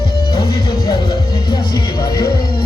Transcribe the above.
ခေါင်းစည်းချုပ်ဆရာတို့က အထင်ရှားရှိခဲ့ပါတယ်။